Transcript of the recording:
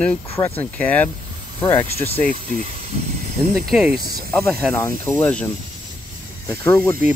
New crescent cab for extra safety in the case of a head-on collision. The crew would be